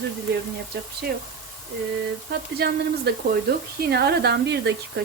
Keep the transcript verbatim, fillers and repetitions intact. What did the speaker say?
Özür diliyorum, yapacak bir şey yok. Ee, patlıcanlarımızı da koyduk. Yine aradan bir dakika.